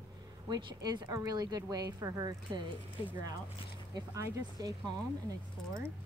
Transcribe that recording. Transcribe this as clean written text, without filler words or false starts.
which is a really good way for her to figure out if I just stay calm and explore,